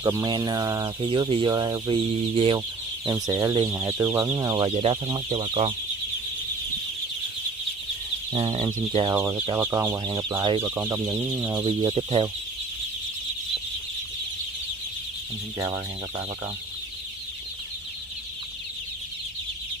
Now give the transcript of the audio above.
Comment phía dưới video em sẽ liên hệ tư vấn và giải đáp thắc mắc cho bà con. Em xin chào tất cả bà con và hẹn gặp lại bà con trong những video tiếp theo. Em xin chào và hẹn gặp lại bà con.